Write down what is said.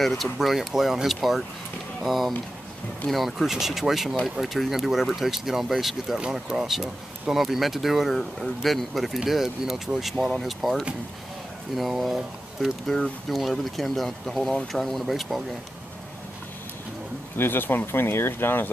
It's a brilliant play on his part. You know, in a crucial situation like right there, you're going to do whatever it takes to get on base and get that run across. So don't know if he meant to do it or didn't, but if he did, you know, it's really smart on his part. And, you know, they're doing whatever they can to hold on and try and win a baseball game. Lose this one between the ears, John? Is